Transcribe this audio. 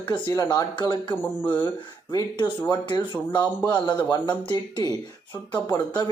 சில நாட்களுக்கு முன்பு வீட்டு சுவற்றில் சுண்ணாம்பு அல்லது வண்ணம் தீட்டி சுத்தப்படுத்த.